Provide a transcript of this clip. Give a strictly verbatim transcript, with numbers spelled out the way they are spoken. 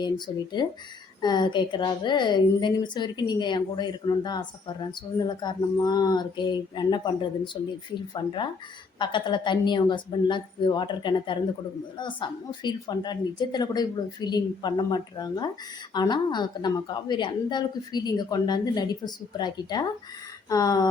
சொல்லிட்டு கேட்குறாரு. இந்த நிமிஷம் வரைக்கும் நீங்கள் என் கூட இருக்கணும்னு தான் ஆசைப்பட்றேன், சூழ்நிலை காரணமாக இருக்கே, என்ன பண்ணுறதுன்னு சொல்லி ஃபீல் பண்ணுறா. பக்கத்தில் தண்ணி அவங்க ஹஸ்பண்ட்லாம் வாட்டர் கேனை திறந்து கொடுக்கும்போதெல்லாம் செம்ம ஃபீல் பண்ணுறா. நிஜத்தில் கூட இவ்வளோ ஃபீலிங் பண்ண மாட்டுறாங்க. ஆனால் நம்ம காவேரி அந்த அளவுக்கு ஃபீலிங்கை கொண்டாந்து நடிப்பை சூப்பராக்கிட்டா.